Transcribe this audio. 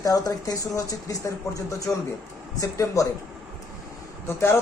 13 তারিখ থেকে শুরু হচ্ছে, 30 তারিখ পর্যন্ত চলবে সেপ্টেম্বরের। তো 13।